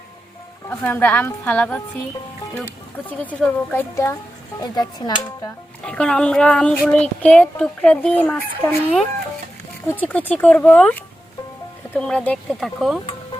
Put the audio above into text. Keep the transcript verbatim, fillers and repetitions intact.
এখন আমরা আম ফালা করছি, তো কুচি কুচি করবো কাইটটা। এই দেখছেন আমটা। এখন আমরা আমগুলিকে টুকরা দিয়ে মাঝখানে কুচি কুচি করব, তো তোমরা দেখতে থাকো।